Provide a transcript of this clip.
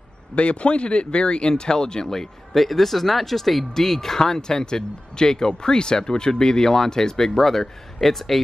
They appointed it very intelligently. This is not just a decontented Jayco Precept, which would be the Allante's big brother. It's a